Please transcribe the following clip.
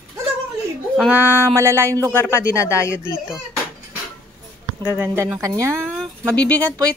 Mga malalayong lugar pa dinadayo dito. Ang gaganda ng kanya. Mabibigat po ito.